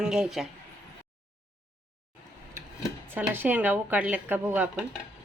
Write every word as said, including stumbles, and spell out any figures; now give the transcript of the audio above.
घ्यायच्या. चला, शेंगा उकडल्यात का बघू आपण.